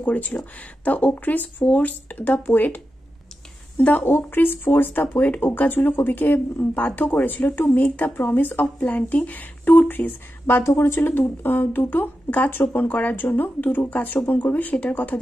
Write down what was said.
করেছিল। The oak trees forced the poet, the oak trees forced the poet, okay গাছগুলো কবিকে বাধ্য করেছিল, to make the promise of planting two trees, বাধ্য করেছিল দুটো গাছ রোপণ করার জন্য, দুটো গাছ রোপণ করবে সেটার কথা।